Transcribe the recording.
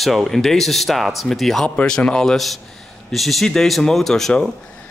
Zo, in deze staat, met die happers en alles. Dus je ziet deze motor zo.